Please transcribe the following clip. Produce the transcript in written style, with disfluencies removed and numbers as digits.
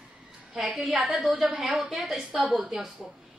है के लिए आता है, दो जब है होते हैं तो स्त बोलते हैं उसको।